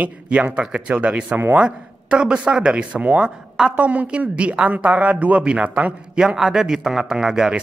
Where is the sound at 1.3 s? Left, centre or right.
Right.